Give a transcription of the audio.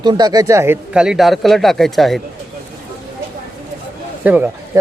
टाकायचे आहेत, खाली डार्क कलर टाकायचे आहेत. हे बघा.